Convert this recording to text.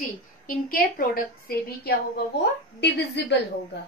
इनके प्रोडक्ट से भी क्या होगा, वो डिविजिबल होगा।